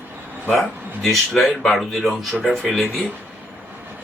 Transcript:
বা দেশলাইয়ের বারুদের অংশটা ফেলে দিয়ে।